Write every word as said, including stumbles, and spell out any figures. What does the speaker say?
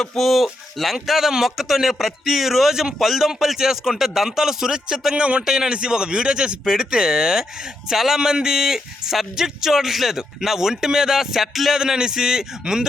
లంకాద మొక్కతోనే ప్రతిరోజు పలుదుంపలు చేసుకుంటే దంతాలు సురక్షితంగా ఉంటాయని అనేసి ఒక వీడియో చేసి పెడితే చాలామంది సబ్జెక్ట్ చూడట్లేదు. నా ఒంటి మీద సెట్ లేదని అనేసి ముందు.